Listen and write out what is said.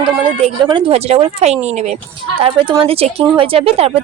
তোমাদের দেখবে ওখানে 2000 টাকা করে ফাইন নিয়ে নেবে। তারপরে তোমাদের চেকিং হয়ে যাবে, তারপর।